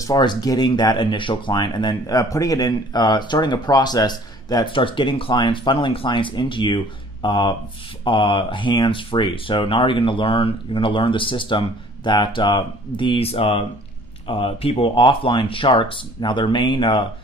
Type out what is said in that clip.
As far as getting that initial client and then putting it in, starting a process that starts getting clients, funneling clients into you hands-free. So now you're going to learn the system that these people, offline sharks, now their main